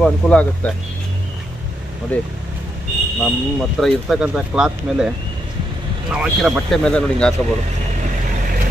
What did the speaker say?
ಅನುಕೂಲ ಆಗುತ್ತೆ. ನೋಡಿ, ನಮ್ಮ ಹತ್ರ ಇರ್ತಕ್ಕಂಥ ಕ್ಲಾತ್ ಮೇಲೆ, ನಾವು ಹಾಕಿರೋ ಬಟ್ಟೆ ಮೇಲೆ ನೋಡಿ ಹಿಂಗೆ ಹಾಕೋಬೋದು.